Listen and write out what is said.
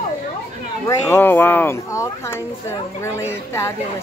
Rakes, Oh, wow. And all kinds of really fabulous.